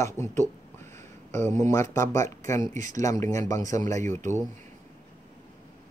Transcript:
Untuk memartabatkan Islam dengan bangsa Melayu tu.